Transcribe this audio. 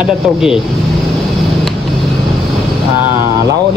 Ada toge. Nah, lauk.